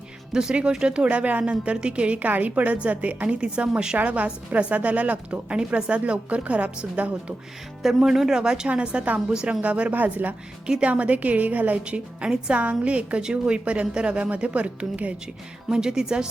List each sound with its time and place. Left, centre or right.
0.5 s speech: centre
3.9 s a woman's voice: right
7.8 s speech: centre
9.6 s a woman's voice: right
10.7 s a woman's voice: right
11.9 s speech: right
15.7 s speech: centre